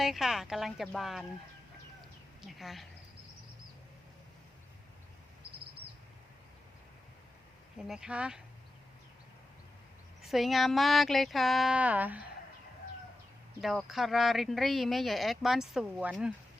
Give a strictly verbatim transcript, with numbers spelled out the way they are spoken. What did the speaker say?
เลยค่ะกำลังจะบาน นะคะ เห็นไหมคะ สวยงามมากเลยค่ะ ดอกคารารินรี่แม่ใหญ่แอ๊กบ้านสวน